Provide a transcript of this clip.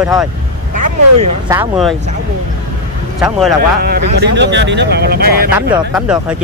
Thôi. 80 hả? 60. 60. 60 là quá. Đừng có đi nước nha, đi nước là bay. Tắm được, tắm được. Hồi.